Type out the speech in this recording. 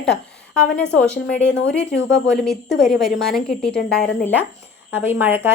കേട്ടോ. അവന് സോഷ്യൽ മീഡിയയിൽ നിന്ന് ഒരു രൂപ പോലും ഇതുവരെ വരുമാനം കിട്ടിയിട്ടുണ്ടായിരുന്നില്ല. അപ്പോൾ ഈ മഴക്കാലം.